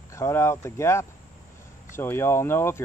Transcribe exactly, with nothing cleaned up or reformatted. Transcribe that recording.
Cut out the gap so y'all know if you're